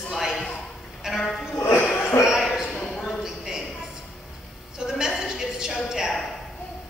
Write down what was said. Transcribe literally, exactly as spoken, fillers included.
Life and are fueled by their desires for worldly things. So the message gets choked out.